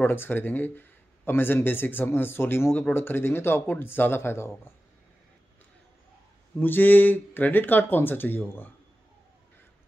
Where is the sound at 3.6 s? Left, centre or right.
Left.